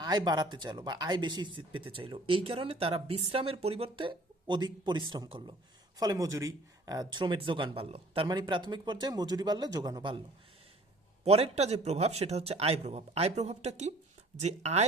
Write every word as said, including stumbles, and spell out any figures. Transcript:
আয় বাড়াতে চাইলো বা আয় বেশি পেতে চাইলো, এই কারণে তারা বিশ্রামের পরিবর্তে অধিক পরিশ্রম করলো, ফলে মজুরি, শ্রমের যোগান বাড়লো। তার মানে প্রাথমিক পর্যায়ে মজুরি বাড়লে যোগানও বাড়লো। পরেরটা যে প্রভাব সেটা হচ্ছে আয় প্রভাব। আয় প্রভাবটা কি? যে আয়